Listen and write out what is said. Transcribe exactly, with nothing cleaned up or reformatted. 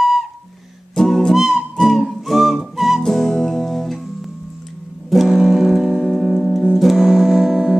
(no speech)